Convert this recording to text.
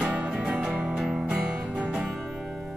(no speech)